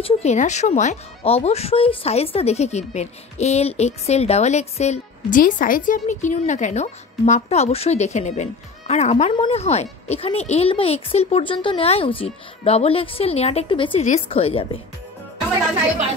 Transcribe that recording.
কিছু কেনার সময় অবশ্যই সাইজটা দেখে কিনবেন। এল, XL, double XL, যে সাইজে আপনি কিনুন না কেন মাপটা অবশ্যই দেখে নেবেন। আর আমার মনে হয় এখানে এল বা এক্সেল পর্যন্ত নেওয়াই উচিত, ডবল এক্সেল নেওয়াটা একটু বেশি রিস্ক হয়ে যাবে।